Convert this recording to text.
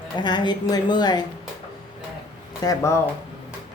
ไปหาเห็ดเมื่อยๆ แซ่บบ่?